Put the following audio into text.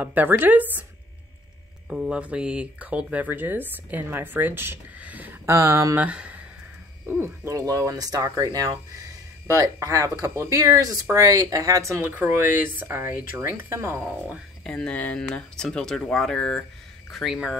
Beverages. Lovely cold beverages in my fridge. Ooh, a little low on the stock right now. But I have a couple of beers, a Sprite. I had some LaCroix. I drank them all. And then some filtered water, creamer.